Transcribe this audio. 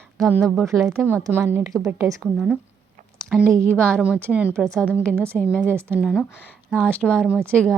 గంధపు బొట్లు అయితే మొత్తం అన్నిటికీ పెట్టేసుకున్నాను. అండ్ ఈ వారం వచ్చి నేను ప్రసాదం కింద సేమియా చేస్తున్నాను. లాస్ట్ వారం వచ్చి.